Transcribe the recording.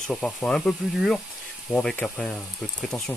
Soit parfois un peu plus dur, bon, avec après un peu de prétention.